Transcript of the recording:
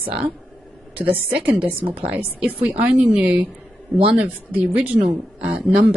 To the second decimal place if we only knew one of the original numbers.